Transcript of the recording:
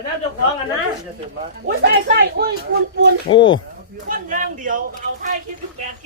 น้ำเจ้าของอ่ะนะ อุ้ยใส่ใส่อุ้ยปูนปูน โอ้ คนอย่างเดียวเอาท้ายคลิปอยู่แปด